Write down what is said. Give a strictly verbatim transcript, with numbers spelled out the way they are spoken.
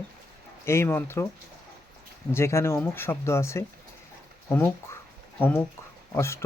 এই মন্ত্র যেখানে অমুক শব্দ আছে, অমুক অমুক অষ্ট।